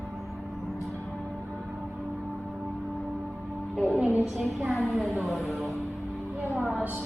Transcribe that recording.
Ellerini çek kendine doğru. Yavaş.